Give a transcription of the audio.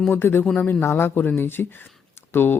মধ্যে দেখুন আমি নালা করে নিয়েছি। তো।